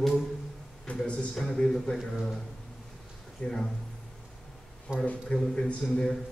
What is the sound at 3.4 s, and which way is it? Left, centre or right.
Speech, centre.